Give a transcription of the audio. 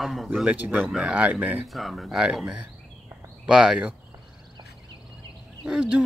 We'll let you know, man. All right, man. All right, man. Bye, yo. Let's do.